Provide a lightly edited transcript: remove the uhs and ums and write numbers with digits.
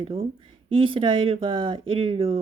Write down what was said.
이스라엘과 인류.